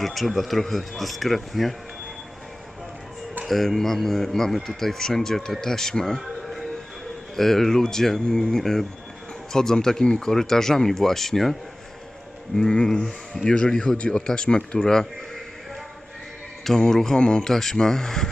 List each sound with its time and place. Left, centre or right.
0.0 s speech: centre
3.4 s speech: centre
6.1 s music: centre
7.3 s speech: centre
12.7 s speech: centre
16.6 s speech: centre